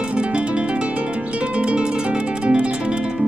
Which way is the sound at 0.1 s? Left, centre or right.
Right.